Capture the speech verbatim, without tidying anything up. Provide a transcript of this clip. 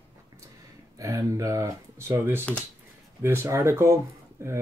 And uh, so this is this article.